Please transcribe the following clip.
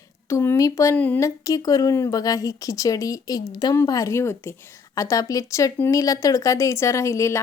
तुम्ही पण नक्की करून बघा, ही खिचडी एकदम भारी होते. आता आपली चटणीला तडका द्यायचा राहिलेला.